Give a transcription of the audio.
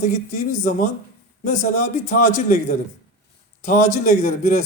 Gittiğimiz zaman mesela bir tacirle gidelim. Tacirle gidelim bir.